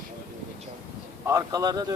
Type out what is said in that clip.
Arkalarda da.